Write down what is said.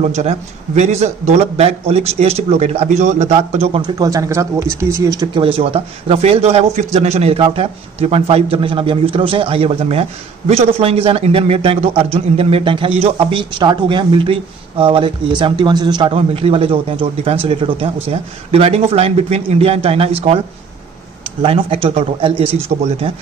Launcher है। Where is Daulat Beg Oldi air strip located? अभी जो लद्दाख का जो कॉन्फ्लिक्ट हुआ चाइना के साथ वो इसकी इसी एयर स्ट्रिप की वजह से हुआ था। राफेल जो है वो 5th generation aircraft है, 3.5 जनरेशन अभी हम यूज कर रहे हैं, उसे हायर वर्जन में है। Which of the following is an Indian made tank? तो अर्जुन Indian made tank है। ये जो अभी स्टार्ट हो गए हैं मिलिट्री वाले, ये 71 से जो स्टार्ट हुए मिलिट्री वाले जो होते हैं, जो डिफेंस रिलेटेड होते हैं उसे है। Dividing of line between India and China is called line of actual control, LAC जिसको बोल देते हैं।